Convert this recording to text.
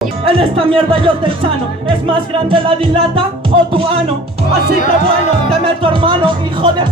En esta mierda yo te chano. ¿Es más grande la dilata o tu ano? Así que bueno, te meto hermano, hijo de.